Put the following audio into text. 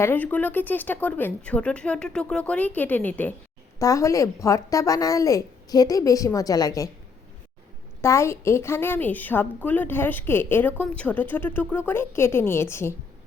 ঢেঁড়সগুলোকে চেষ্টা করবেন ছোট ছোট টুকরো করেই কেটে নিতে, তাহলে ভর্তা বানালে খেতে বেশি মজা লাগে। তাই এখানে আমি সবগুলো ঢেঁড়সকে এরকম ছোট ছোট টুকরো করে কেটে নিয়েছি।